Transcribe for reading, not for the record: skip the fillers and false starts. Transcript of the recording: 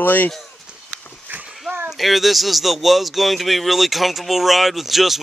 Here, this is the was going to be really comfortable ride with just